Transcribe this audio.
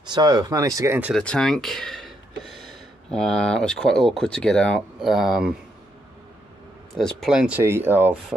So, managed to get into the tank. It was quite awkward to get out. There's plenty of